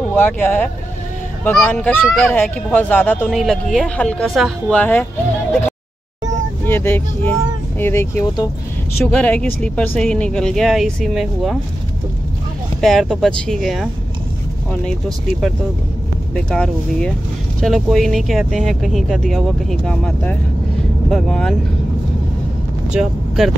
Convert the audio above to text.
हुआ क्या है, भगवान का शुक्र है कि बहुत ज़्यादा तो नहीं लगी है, हल्का सा हुआ है। ये देखिए, ये देखिए, वो तो शुक्र है कि स्लीपर से ही निकल गया, इसी में हुआ तो पैर तो बच ही गया, और नहीं तो स्लीपर तो बेकार हो गई है। चलो कोई नहीं, कहते हैं कहीं का दिया हुआ कहीं काम आता है, भगवान जो करते।